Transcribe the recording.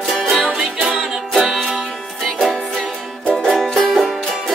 Well, we gonna be sinking soon.